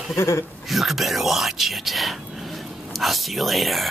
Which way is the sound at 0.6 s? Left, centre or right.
Centre.